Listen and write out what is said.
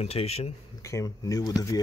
Documentation came new with the